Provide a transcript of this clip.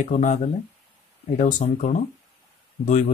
1 ନାଁ ଦେଲେ, ଏଇଟାକୁ ସମୀକରଣ 2।